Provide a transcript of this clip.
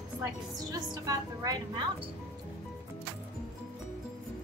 Looks like it's just about the right amount.